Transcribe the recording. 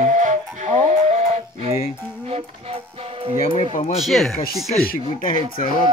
Yamai pamá kashi kashi kutajaitsa.